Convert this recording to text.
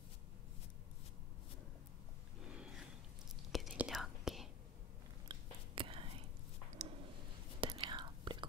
Chiudi gli occhi. Ok. Te ne applico.